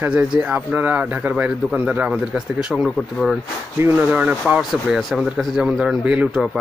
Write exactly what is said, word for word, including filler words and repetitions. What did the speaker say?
যায় যে আপনারা ঢাকার বাইরের দোকানদাররা আমাদের কাছ থেকে সংগ্রহ করতে পারবেন। বিভিন্ন ধরনের পাওয়ার সাপ্লাই আছে আমাদের কাছে, যেমন ধরেন ভেলু টপ।